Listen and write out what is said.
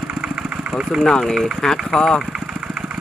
ของซุมน้องนี่หักคอ